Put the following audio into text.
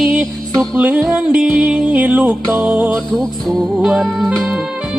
สุกเหลืองดีลูกโตทุกส่วน